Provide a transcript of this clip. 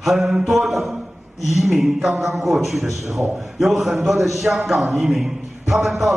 很多的移民刚刚过去的时候，有很多的香港移民，他们到。